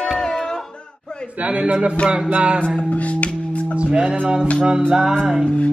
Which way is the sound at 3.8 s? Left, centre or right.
Right.